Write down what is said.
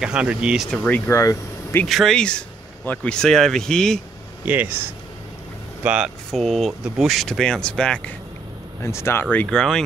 100 years to regrow big trees like we see over here, yes. But for the bush to bounce back and start regrowing,